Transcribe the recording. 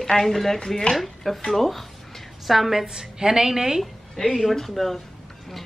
Eindelijk weer een vlog. Samen met Henene. Hey. Je wordt gebeld.